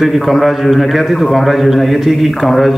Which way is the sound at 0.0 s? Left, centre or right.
Centre.